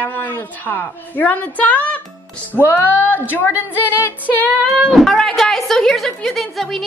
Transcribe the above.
I'm on the top. You're on the top? Whoa, Jordan's in it too. All right, guys, so here's a few things that we need.